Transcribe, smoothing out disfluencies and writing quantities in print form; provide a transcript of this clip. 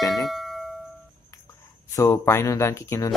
అయిపోయింది. సో పైన దానికి కింద.